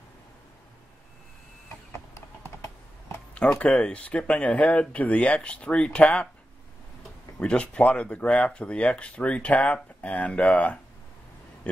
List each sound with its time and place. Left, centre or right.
3.3 s speech: centre
7.3 s speech: centre